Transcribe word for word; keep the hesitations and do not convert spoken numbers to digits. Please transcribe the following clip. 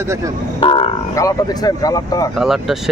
দেখেন কালারটা দেখছেন, কালারটা কালারটা।